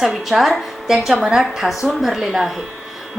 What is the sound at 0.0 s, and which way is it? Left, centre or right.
A woman's voice, centre.